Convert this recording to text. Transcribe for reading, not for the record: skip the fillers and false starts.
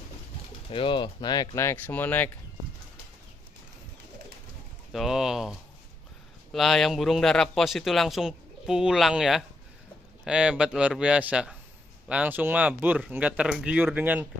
Ayo, naik, naik, semua naik. Tuh. Lah, yang burung dara pos itu langsung pulang ya. Hebat, luar biasa. Langsung mabur, nggak tergiur dengan.